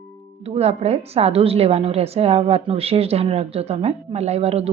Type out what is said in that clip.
દૂધ આપણે સાદું જ લેવાનું રહેશે, આ વાતનું વિશેષ ધ્યાન રાખજો તમે. મલાઈવાળું દૂધ.